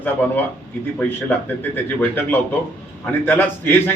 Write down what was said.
बनवा, किती पैसे लागतात ते त्याची बैठक लावतो आणि त्याला हे.